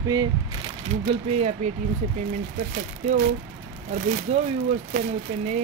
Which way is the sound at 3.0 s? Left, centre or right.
Centre.